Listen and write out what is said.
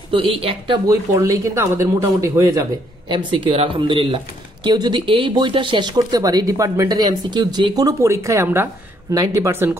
তো এই একটা বই পড়লেই কিন্তু আমাদের মোটামুটি হয়ে যাবে এমসিকিউ এর, আলহামদুলিল্লাহ। কেউ যদি এই বইটা শেষ করতে পারি, ডিপার্টমেন্টের এমসিকিউ যে কোনো পরীক্ষায় আমরা 90%।